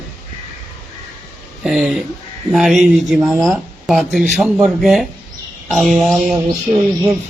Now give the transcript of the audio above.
এই নারী নীতিমালা বাতিল সম্পর্কে আল্লাহ, আল্লাহ রসুলের উপর।